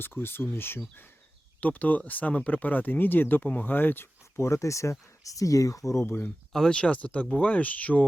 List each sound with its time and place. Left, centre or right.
0.0 s speech: left
1.6 s speech: left
4.4 s speech: left
6.1 s speech: left
6.5 s speech: centre
6.7 s speech: centre